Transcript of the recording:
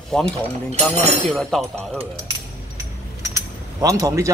黄铜，两工啊叫来斗打好个。黄铜你知。